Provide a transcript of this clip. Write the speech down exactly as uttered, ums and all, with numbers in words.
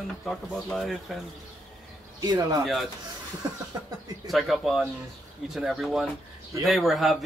Talk about life and Eat a lot. Yeah, check up on each and everyone. Today we're having.